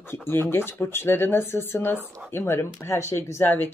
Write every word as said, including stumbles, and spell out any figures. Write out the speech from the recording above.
Yengeç burçları nasılsınız? Umarım her şey güzel ve